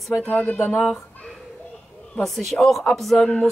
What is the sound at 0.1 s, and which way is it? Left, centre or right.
Speech, centre.